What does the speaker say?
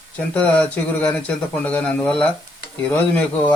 చింత చిగురు కానీ చింతపండు కానీ. అందువల్ల ఈరోజు మీకు